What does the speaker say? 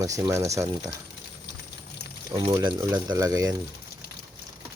Semana Santa. Umulan-ulan talaga yan.